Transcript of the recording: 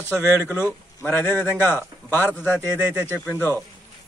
వేడుకలు మరి అదేవిధంగా భారత జాతి ఏదైతే చెప్పిందో.